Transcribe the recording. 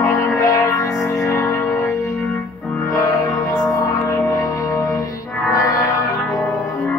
(no speech)